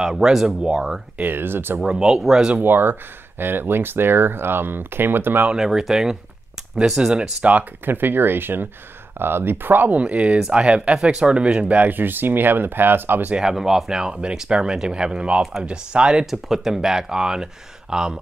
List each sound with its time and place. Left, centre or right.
0.0 s speech: centre
1.1 s speech: right
1.9 s speech: centre
2.6 s speech: right
5.6 s speech: centre
7.8 s speech: right
13.4 s speech: centre
16.3 s speech: centre